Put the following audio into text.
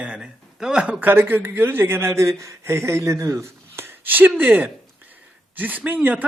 Yani. Tamam, karekökü görünce genelde bir heyheyleniyoruz. Şimdi cismin yatay